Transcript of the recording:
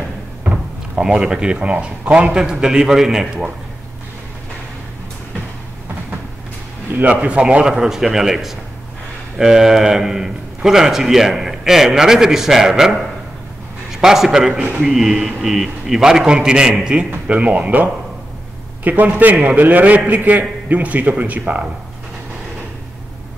Famose per chi le conosce, Content Delivery Network. La più famosa credo si chiami Alexa. Cos'è una CDN? È una rete di server sparsi per i vari continenti del mondo che contengono delle repliche di un sito principale.